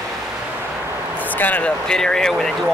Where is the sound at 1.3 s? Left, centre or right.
Left.